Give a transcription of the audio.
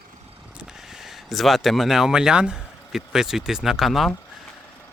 Звати мене Омелян. Підписуйтесь на канал.